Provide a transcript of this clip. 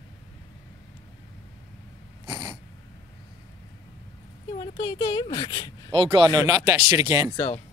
You want to play a game? Okay. Oh god, no, not that shit again. So.